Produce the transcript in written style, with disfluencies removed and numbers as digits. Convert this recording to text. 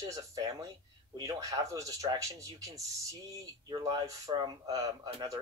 As a family, when you don't have those distractions, you can see your life from another